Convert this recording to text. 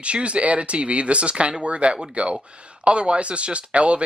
Choose to add a TV, this is kind of where that would go. Otherwise, it's just elevate.